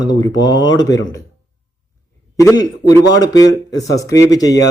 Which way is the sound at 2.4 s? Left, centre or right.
Centre.